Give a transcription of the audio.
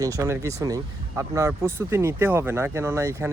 টেনশনের কিছু নেই, আপনার প্রস্তুতি নিতে হবে না, কেননা এখানে।